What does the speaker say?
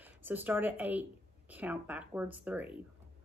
So start at 8, count backwards 3.